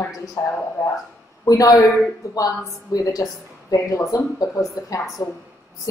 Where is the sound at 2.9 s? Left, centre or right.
Left.